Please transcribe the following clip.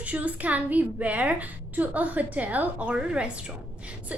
Shoes can we wear to a hotel or a restaurant? So